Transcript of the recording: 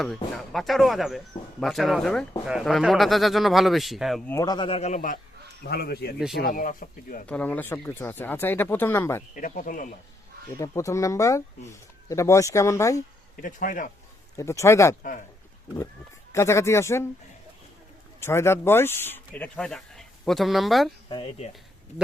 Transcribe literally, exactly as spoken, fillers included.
না, বাচ্চা নেওয়া যাবে। বাচ্চা নেওয়া যাবে, তবে হ্যাঁ, বাচ্চা মোটা তাজার জন্য ভালো বেশি। হ্যাঁ, মোটা তাজার কারণে বা- ভালো বেশি আর কি। তোলা বেশি ভালো। মোলা সবকিছু আছে। তলামলা সবকিছু আছে। আচ্ছা, এটা প্রথম নাম্বার। এটা প্রথম নাম্বার। এটা প্রথম নাম্বার। হুম। এটা বয়স কেমন ভাই? এটা ছয় দাঁত। এটা ছয় দাঁত। হ্যাঁ। কাছাকাছি আসেন। ছয় দাঁত বয়স। এটা ছয় দাঁত। প্রথম নাম্বার। হ্যাঁ, এটা।